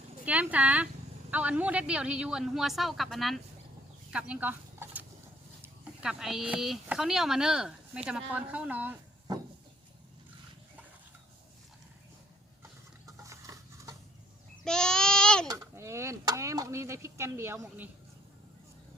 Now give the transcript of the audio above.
แก้มจ๋า เอาอันหมูเด็ดเดี่ยวที่อยู่อันหัวเส้ากับอันนั้น กับหยังก็ กับไอ้ข้าวเหนียวมาเนอะ แม่จะมาป้อนข้าวน้อง เป็น เป็น เอ๊ะ หมกนี้ได้พริกแก่นเดียว หมกนี้